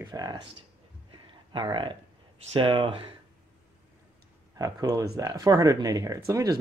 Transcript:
Fast. All right, so how cool is that? 480 hertz. Let me just